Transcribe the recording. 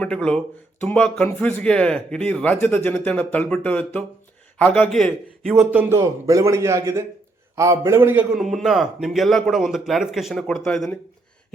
ಗಳು ತುಂಬ ಕನ್ಫ್ಯೂಸ್ಗೆ ಇಡೀ ರಾಜ್ಯದ ಜನತೆಯನ್ನು ತಳ್ಳಿಬಿಟ್ಟು ಇತ್ತು. ಹಾಗಾಗಿ ಇವತ್ತೊಂದು ಬೆಳವಣಿಗೆ ಆಗಿದೆ. ಆ ಬೆಳವಣಿಗೆಗೂ ಮುನ್ನ ನಿಮಗೆಲ್ಲ ಕೂಡ ಒಂದು ಕ್ಲಾರಿಫಿಕೇಶನ್ ಕೊಡ್ತಾ ಇದ್ದೀನಿ.